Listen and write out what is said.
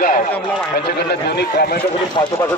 यांच्याकडनं दोन्ही कॉमेंटकडून 500 500.